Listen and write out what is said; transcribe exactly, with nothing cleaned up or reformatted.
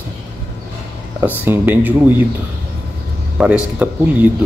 Assim, bem diluído. Parece que tá polido.